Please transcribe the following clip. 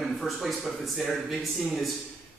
In the first place, but if it's there, the biggest thing is